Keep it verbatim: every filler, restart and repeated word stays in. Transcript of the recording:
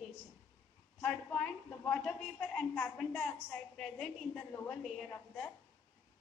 Third point, the water vapor and carbon dioxide present in the lower layer of the